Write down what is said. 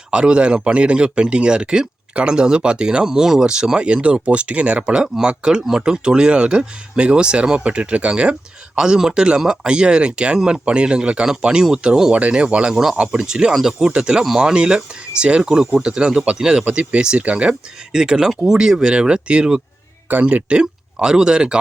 60,000 பணியிடங்கள் பெண்டிங்காக இருக்குது. கடந்த வந்து பார்த்தீங்கன்னா 3 வருஷமாக எந்த ஒரு போஸ்டிங்கும் நிரப்பலை. மக்கள் மற்றும் தொழிலாளர்கள் மிகவும் சிரமப்பட்டுட்டு இருக்காங்க. அது மட்டும் இல்லாமல் 5000 கேங்மேன் பணியிடங்களுக்கான பணி உத்தரவும் உடனே வழங்கணும் அப்படின்னு சொல்லி அந்த கூட்டத்தில், மாநில செயற்குழு கூட்டத்தில் வந்து பார்த்திங்கன்னா இதை பற்றி பேசியிருக்காங்க. இதுக்கெல்லாம் கூடிய விரைவில் தீர்வு கண்டுட்டு 60,000.